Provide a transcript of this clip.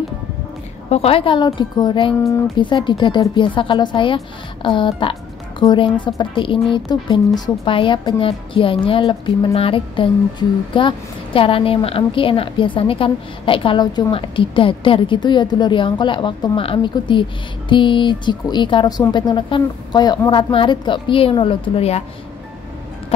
Pokoknya kalau digoreng bisa didadar biasa. Kalau saya tak goreng seperti ini itu ben supaya penyajiannya lebih menarik dan juga carane maem ki enak. Biasanya kan like kalau cuma didadar gitu ya, dulur ya, engko lek waktu maem iku dijikuki karo sumpit ngono kan koyok murat-marit kok piye ngono lho, dulur ya.